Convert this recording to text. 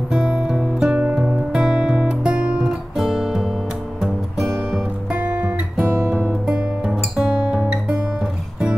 (no speech)